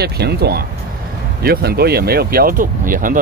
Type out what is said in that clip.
品种啊，有很多也没有标注，也很多。